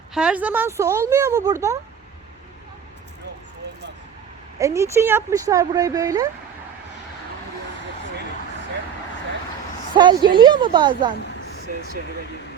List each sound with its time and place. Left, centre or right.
0.1 s speech: centre
4.6 s speech: centre
9.9 s a woman's voice: centre